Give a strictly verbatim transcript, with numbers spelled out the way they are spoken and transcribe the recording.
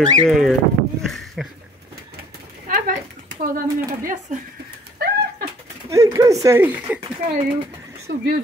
Que é? Ah, vai pousar na minha cabeça? Eu cansei. Caiu. Subiu.